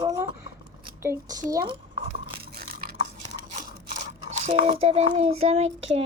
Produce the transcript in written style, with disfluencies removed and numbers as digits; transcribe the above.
Bunu dökeyim. Siz de beni izlemek.